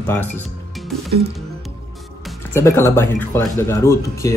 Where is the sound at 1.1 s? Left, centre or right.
Right.